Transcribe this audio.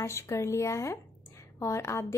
Mash कर लिया है और आप।